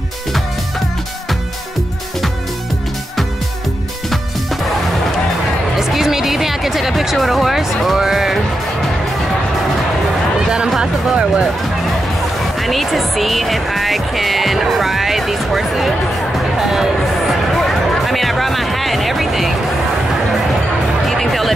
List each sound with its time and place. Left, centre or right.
5.8 s music: centre
10.8 s speech: centre
12.6 s speech: centre
21.1 s speech: centre